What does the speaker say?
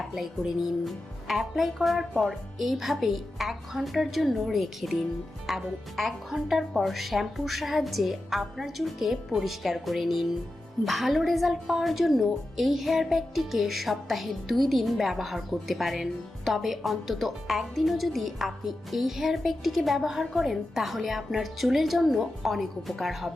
Apply করে নিন। Apply করার পর এইভাবেই 1 ঘন্টার জন্য রেখে দিন এবং 1 ঘন্টার পর শ্যাম্পুর সাহায্যে আপনার চুলকে পরিষ্কার করে নিন। ভালো রেজাল্ট পাওয়ার জন্য এই হেয়ার প্যাকটিকে সপ্তাহে 2 দিন ব্যবহার করতে পারেন। তবে অন্তত একদিনও যদি আপনি এই হেয়ার প্যাকটিকে ব্যবহার করেন, তাহলে আপনার চুলের জন্য অনেক উপকার হবে।